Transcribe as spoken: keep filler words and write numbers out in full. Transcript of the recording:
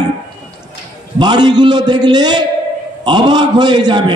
বাড়িগুলো দেখলে অবাক হয়ে যাবে।